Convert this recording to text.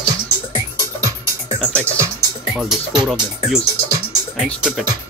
FX, all these four of them use and strip it.